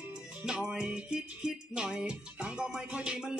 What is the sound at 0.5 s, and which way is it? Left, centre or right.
Music, centre.